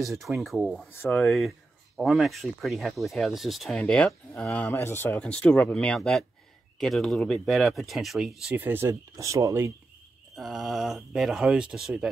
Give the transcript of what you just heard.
Is a Twincore, so I'm actually pretty happy with how this has turned out. As I say, I can still rubber mount that, get it a little bit better, potentially see if there's a slightly better hose to suit that